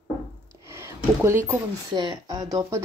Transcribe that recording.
Ukoliko vam se dopada